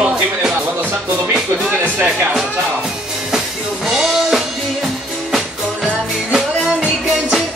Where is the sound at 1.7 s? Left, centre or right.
Right.